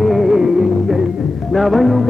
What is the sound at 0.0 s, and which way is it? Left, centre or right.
Music, centre.